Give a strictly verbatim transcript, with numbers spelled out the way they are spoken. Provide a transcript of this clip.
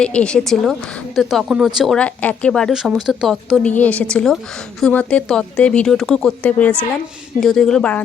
এসেছিলো, তো তখন হচ্ছে ওরা একেবারে সমস্ত তত্ত্ব নিয়ে এসেছিলো। শুধুমাত্র তত্ত্বের ভিডিওটুকু করতে পেরেছিলাম, যেহেতু এগুলো।